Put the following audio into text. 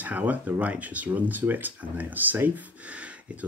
Tower. The righteous run to it and they are safe. It